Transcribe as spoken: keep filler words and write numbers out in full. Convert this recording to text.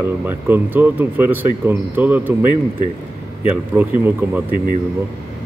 Alma, con toda tu fuerza y con toda tu mente, y al prójimo como a ti mismo.